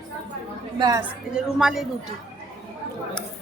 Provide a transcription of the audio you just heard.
ব্যাস, এই যে রুমালি রুটি।